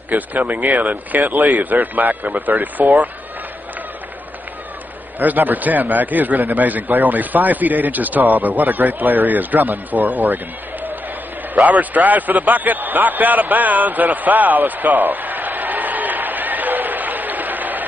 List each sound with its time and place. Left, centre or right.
0.1 s a man's voice: right
5.2 s a man's voice: right
11.5 s a sound: right